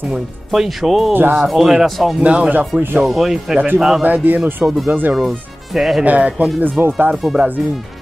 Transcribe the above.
Muito. Foi em shows? Já fui. Ou era só música? Não, já fui em show. Já foi, Já tive a oportunidade de ir no show do Guns N' Roses. Sério? É, quando eles voltaram pro Brasil em